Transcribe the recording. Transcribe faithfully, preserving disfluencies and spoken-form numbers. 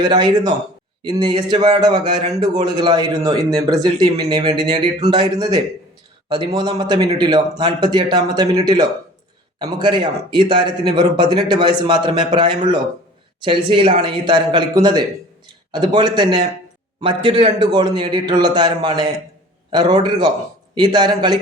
എന്നിവരായിരുന്നു. ഇന്ന് എസ്റ്റവായുടെ വക രണ്ട് ഗോളുകളായിരുന്നു ഇന്ന് ബ്രസീൽ ടീമിന് വേണ്ടി നേടിയിട്ടുണ്ടായിരുന്നത്. പതിമൂന്നാമത്തെ മിനിറ്റിലോ നാൽപ്പത്തി എട്ടാമത്തെ മിനിറ്റിലോ. നമുക്കറിയാം, ഈ താരത്തിന് വെറും പതിനെട്ട് വയസ്സ് മാത്രമേ പ്രായമുള്ളൂ. ചെൽസിയിലാണ് ഈ താരം കളിക്കുന്നത്. അതുപോലെ തന്നെ മറ്റൊരു രണ്ട് ഗോൾ നേടിയിട്ടുള്ള താരമാണ് റോഡ്രിഗോ. ഈ താരം കളി.